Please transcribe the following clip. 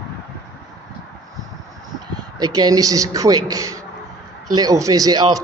Again, this is quick little visit after.